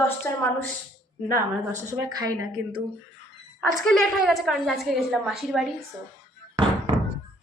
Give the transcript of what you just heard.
10টার মানুষ না, আমরা 10টার সময় খাই না, কিন্তু আজকে লেট হয়ে গেছে, কারণ আজকে গেছিলাম মাসির বাড়ি। সো।